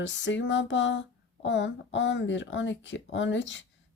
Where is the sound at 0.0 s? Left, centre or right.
Left.